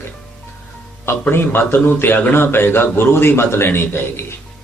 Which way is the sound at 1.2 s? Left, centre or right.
Left.